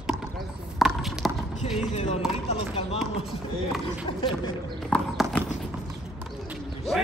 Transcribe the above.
¿Qué dice, don? Ahorita los calmamos.